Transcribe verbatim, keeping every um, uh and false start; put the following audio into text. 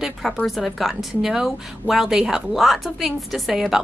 Preppers that I've gotten to know, while they have lots of things to say about